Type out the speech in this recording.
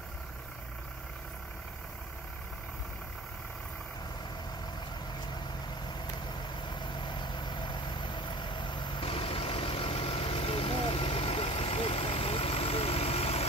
(no speech)